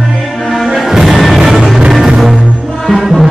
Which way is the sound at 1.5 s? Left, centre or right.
Centre.